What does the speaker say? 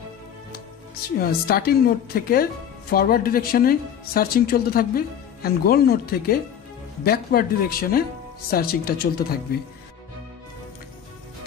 Starting node থেকে forward ডিরেকশনে searching চলতে থাকবে and goal node থেকে ব্যাকওয়ার্ড ডিরেকশনে সার্চিংটা চলতে থাকবে।